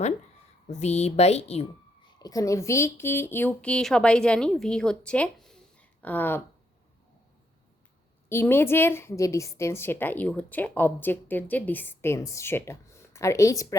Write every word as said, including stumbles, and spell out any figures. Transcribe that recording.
V by you. এখানে V কি, you কি সবাই জানি। ভি হচ্ছে ইমেজের যে ডিস্টেন্স সেটা, ইউ হচ্ছে অবজেক্টের যে ডিস্টেন্স সেটা। আর এইচ।